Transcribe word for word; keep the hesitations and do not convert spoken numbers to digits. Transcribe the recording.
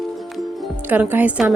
कारण काही सामान.